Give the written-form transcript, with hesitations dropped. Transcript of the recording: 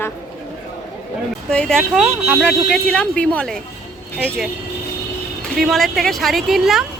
তো এই দেখো আমরা ঢুকেছিলাম বিমলে, এই যে বিমলের থেকে শাড়ি কিনলাম।